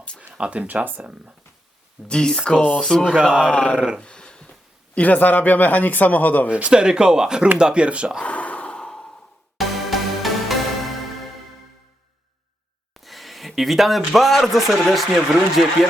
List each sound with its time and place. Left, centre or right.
0.3 s speech: centre
2.0 s speech: centre
2.6 s speech: centre
3.5 s speech: centre
4.0 s a sound: centre
4.9 s speech: left
6.5 s speech: centre
8.2 s a sound: left
9.6 s music: centre
13.0 s speech: centre